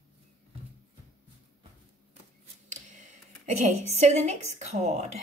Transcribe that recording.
Okay, so the next card.